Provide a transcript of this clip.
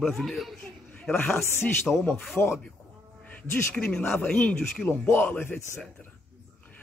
Brasileiros. Era racista, homofóbico, discriminava índios, quilombolas, etc.